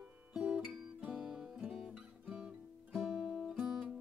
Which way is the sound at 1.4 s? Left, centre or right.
Centre.